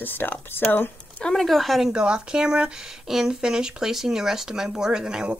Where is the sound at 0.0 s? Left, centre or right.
Left.